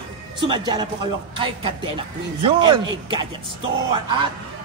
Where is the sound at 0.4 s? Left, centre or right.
Centre.